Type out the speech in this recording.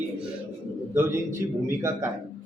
उद्धवजींची भूमिका काय?